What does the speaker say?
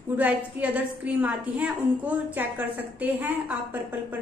Good vibes की others cream आती हैं उनको चेक कर सकते हैं आप पर्पल पर।